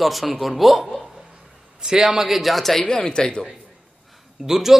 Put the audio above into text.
দর্শন করব, সে আমাকে যা চাইবে আমি তাই দেবো। দুর্যোধন।